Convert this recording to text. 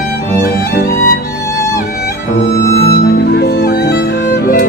(no speech)